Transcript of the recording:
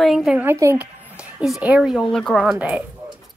Thing I think is Ariana Grande.